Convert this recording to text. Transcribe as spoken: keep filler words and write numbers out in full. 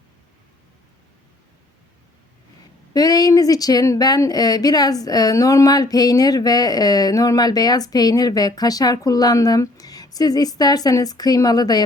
Böreğimiz için ben biraz normal peynir ve normal beyaz peynir ve kaşar kullandım. Siz isterseniz kıymalı da